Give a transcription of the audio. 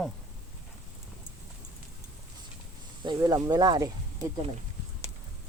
ใช้เวลาเด้ เฮ็ดจั่งใด